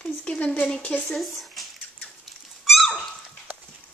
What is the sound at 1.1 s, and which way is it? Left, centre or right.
Speech, centre.